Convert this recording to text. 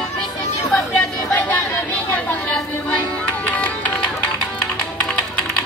Ты сиди, попрядывай, да на меня поглядывай.